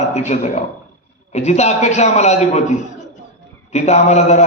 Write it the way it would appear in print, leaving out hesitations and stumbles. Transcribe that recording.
अध्यक्षाचं गाव, जिथं अपेक्षा आम्हाला अधिक होती तिथं आम्हाला जरा.